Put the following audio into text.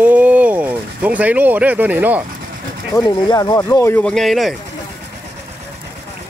สงสัยโลเด้อตัวนี้เนาะ ตัวนี้นี่ย่านฮอดโลอยู่บักใหญ่เลย